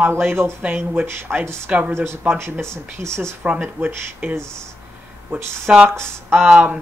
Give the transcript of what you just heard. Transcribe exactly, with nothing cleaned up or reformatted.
My Lego thing, which I discovered there's a bunch of missing pieces from it, which is, which sucks. Um,